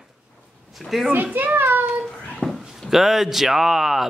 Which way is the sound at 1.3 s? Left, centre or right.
Right.